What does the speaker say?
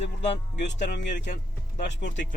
Buradan göstermem gereken dashboard ekranı.